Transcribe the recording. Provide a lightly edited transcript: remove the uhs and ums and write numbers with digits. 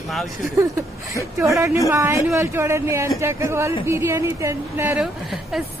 చూడండి మా ఆయన వాళ్ళు చూడండి ఎంత చక్కగా వాళ్ళు బిర్యానీ తింటున్నారు.